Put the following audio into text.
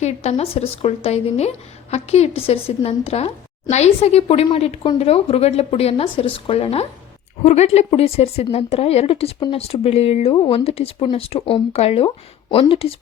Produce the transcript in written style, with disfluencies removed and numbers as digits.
ಹಿಟ್ಟನ್ನು ಸೇರಿಸ್ಕೊಳ್ತಾ ಇದ್ದೀನಿ. ಅಕ್ಕಿ ಹಿಟ್ಟು ಸೇರಿಸಿದ ನಂತರ ನೈಸಾಗಿ ಪುಡಿ ಮಾಡಿ ಇಟ್ಕೊಂಡಿರೋ ಹುರುಗಡ್ಲೆ ಪುಡಿಯನ್ನು ಸೇರಿಸ್ಕೊಳ್ಳೋಣ. ಹುರುಗಡ್ಲೆ ಪುಡಿ ಸೇರಿಸಿದ ನಂತರ 2 ಟೀ ಸ್ಪೂನ್ನಷ್ಟು ಬಿಳಿ ಎಳ್ಳು, 1 ಟೀ ಸ್ಪೂನಷ್ಟು ಓಂಕಾಳು, 1 ಟೀ.